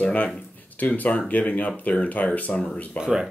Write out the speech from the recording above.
Students aren't giving up their entire summers by